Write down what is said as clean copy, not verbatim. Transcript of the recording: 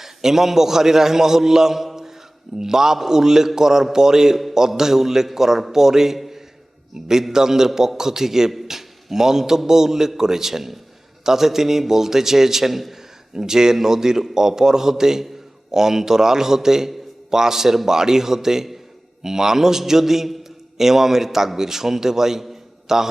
ইমাম বুখারী রাহিমাহুল্লাহ বাব উল্লেখ করার পরে, অধ্যায় উল্লেখ করার পরে বিদ্বানদের পক্ষ থেকে মন্তব্য উল্লেখ করেছেন। তাতে তিনি বলতে চেয়েছেন যে নদীর অপর হতে, অন্তরাল হতে, পাশের বাড়ি হতে মানুষ যদি ইমামের তাকবীর শুনতে পায় তাহলে।